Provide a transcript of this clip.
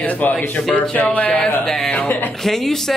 As fuck, it's your birthday. Sit your ass down. Can you say?